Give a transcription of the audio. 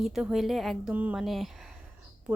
হইলে একদম মানে।